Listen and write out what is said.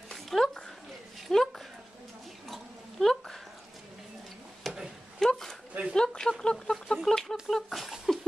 Look, look, look, look, look, look, look, look, look, look, look, look.